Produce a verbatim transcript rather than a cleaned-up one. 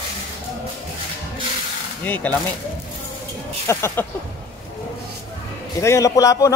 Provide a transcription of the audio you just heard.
Yay, kalami. Ito yung lapu-lapu, no?